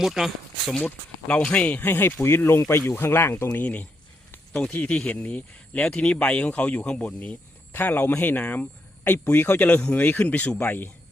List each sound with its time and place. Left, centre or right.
0.0 s speech: centre
0.7 s speech: centre
1.8 s speech: left